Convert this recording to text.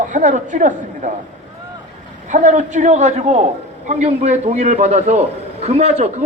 하나로 줄였습니다. 하나로 줄여가지고 환경부의 동의를 받아서 그마저.